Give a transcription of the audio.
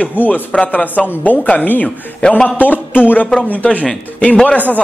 Ruas para traçar um bom caminho é uma tortura para muita gente. Embora essas